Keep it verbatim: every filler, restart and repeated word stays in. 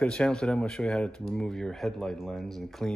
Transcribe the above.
To the channel today, I'm going to show you how to remove your headlight lens and clean.